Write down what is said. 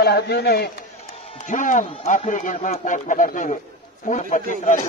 जी ने जून आखिरी गेंद को कोर्ट पकड़ते हुए पूरे 25 रन।